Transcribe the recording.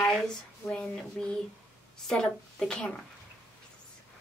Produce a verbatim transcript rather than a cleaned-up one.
Guys, when we set up the camera.